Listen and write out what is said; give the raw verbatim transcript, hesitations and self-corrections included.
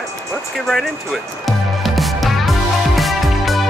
Let's get right into it.